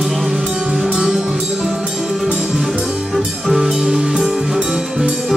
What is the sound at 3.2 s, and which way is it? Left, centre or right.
Music, centre.